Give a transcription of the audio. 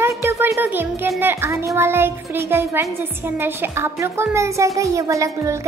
अक्टूबर को गेम के अंदर आने वाला एक फ्री का इवेंट, जिसके अंदर से आप लोग को मिल जाएगा ये वाला ग्लोल का।